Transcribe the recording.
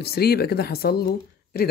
3، يبقى كده حصل له.